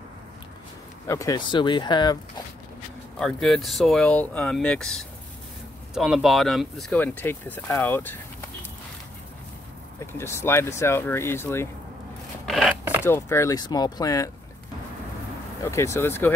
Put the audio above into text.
Okay, so we have our good soil mix. It's on the bottom. Let's go ahead and take this out. I can just slide this out very easily. It's still a fairly small plant. Okay, so let's go ahead.